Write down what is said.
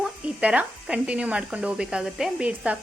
ಈ ಥರ ಕಂಟಿನ್ಯೂ ಮಾಡ್ಕೊಂಡು ಹೋಗ್ಬೇಕಾಗುತ್ತೆ ಬೀಡ್ಸ್.